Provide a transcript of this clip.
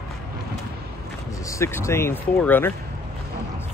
This is a 16 4Runner.